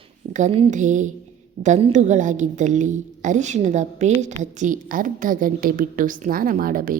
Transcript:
ಗಂಧೆ ದಂದುಗಳಾಗಿದ್ದಲ್ಲಿ ಅರಿಶಿಣದ ಪೇಸ್ಟ್ ಹಚ್ಚಿ ಅರ್ಧ ಗಂಟೆ ಬಿಟ್ಟು ಸ್ನಾನ ಮಾಡಬೇಕು.